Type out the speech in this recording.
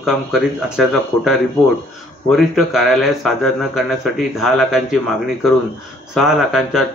काम करीत असल्याचा खोटा रिपोर्ट वरिष्ठ कार्यालयात सादर न करण्यासाठी 10 लाखांची मागणी करून 6 लाखांचा.